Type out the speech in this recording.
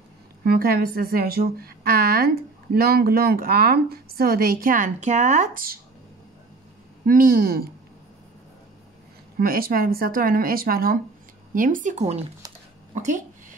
هم كانوا بيستطيعوا يشوفوا and long long arm so they can catch me. هم إيش مالهم؟ بيستطيعوا انهم إيش مالهم؟ يمسكوني. Okay.